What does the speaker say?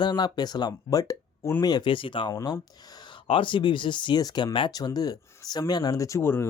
எதனா பேசலாம், பட் உண்மையை பேசி தான் ஆகணும். RCB vs CSK match வந்து செம்மையாக நடந்துச்சு. ஒரு